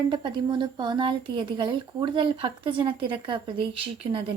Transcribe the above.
13, 14 തീയതികളിൽ കൂടുതൽ ഭക്തജനത്തിരക്ക് പ്രതീക്ഷിക്കുന്നതിനാൽ.